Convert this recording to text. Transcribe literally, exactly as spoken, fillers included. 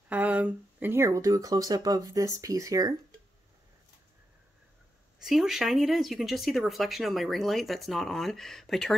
Um, and here, we'll do a close-up of this piece here. See how shiny it is? You can just see the reflection of my ring light that's not on. If I turn